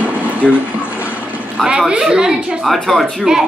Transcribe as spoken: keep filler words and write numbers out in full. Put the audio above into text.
Dude, I taught you. I taught you.